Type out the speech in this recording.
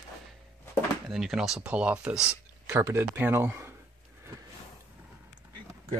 And then you can also pull off this carpeted panel. Grab